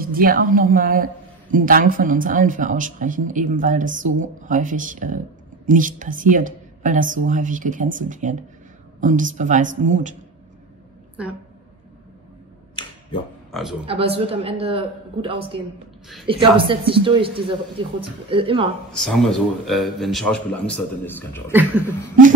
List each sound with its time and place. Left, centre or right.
0.0 s a woman's voice: right
13.5 s speech: centre
13.8 s a woman's voice: centre
18.9 s a man's voice: centre
21.5 s a man's voice: centre